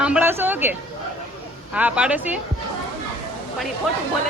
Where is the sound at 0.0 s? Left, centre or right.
Centre.